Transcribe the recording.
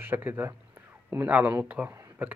بالشكل ده، ومن أعلى نقطة.